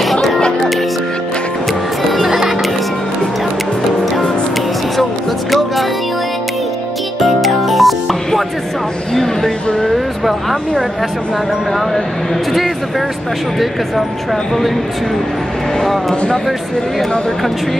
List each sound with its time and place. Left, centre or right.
0.0 s music: centre
1.7 s music: centre
2.2 s music: centre
4.0 s music: centre
5.5 s music: centre
7.2 s music: centre
9.1 s a sound: centre
13.6 s speech: centre
15.8 s speech: centre